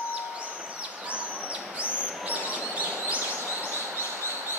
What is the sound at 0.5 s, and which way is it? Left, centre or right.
Bird, centre.